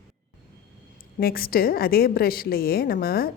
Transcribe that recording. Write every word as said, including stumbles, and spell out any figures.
Next அதே ப்ரஷ்லேயே நம்ம.